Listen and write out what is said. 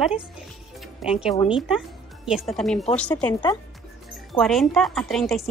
Vean qué bonita. Y esta también por 70. 40 a 35.